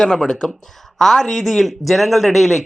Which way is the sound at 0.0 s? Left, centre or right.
Centre.